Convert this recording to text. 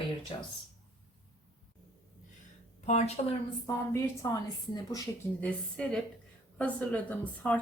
Ayıracağız. Parçalarımızdan bir tanesini bu şekilde serip hazırladığımız harç.